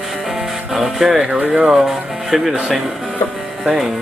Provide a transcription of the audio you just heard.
Okay, here we go. Should be the same thing.